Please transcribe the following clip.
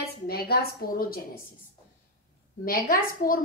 Megasporogenesis. Megaspore.